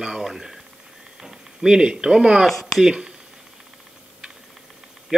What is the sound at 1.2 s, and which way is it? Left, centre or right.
Speech, centre.